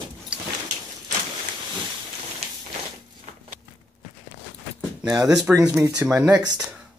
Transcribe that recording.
Now this brings me to my next